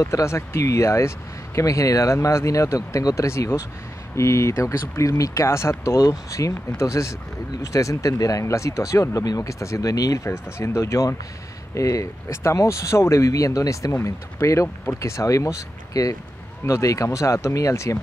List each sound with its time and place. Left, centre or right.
0.0 s speech: left
5.9 s speech: left